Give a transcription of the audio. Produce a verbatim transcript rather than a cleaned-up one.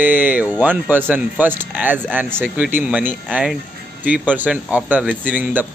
One percent first as an security money and three percent after receiving the.